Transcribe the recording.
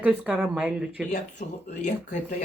Якоюсь карамеллю чи Як это,